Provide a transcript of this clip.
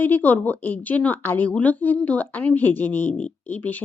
তৈরি করব, এর জন্য আলুগুলো কিন্তু আমি ভেজে নিইনি। এই প্রেশার।